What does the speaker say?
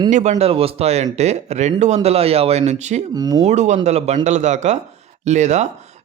ఎన్ని బండలు వస్తాయంటే 250 నుంచి 300 బండల దాకా లేదా.